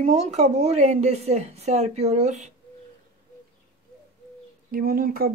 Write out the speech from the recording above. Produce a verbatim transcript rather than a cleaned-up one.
Limon kabuğu rendesi serpiyoruz. Limonun kabuğu.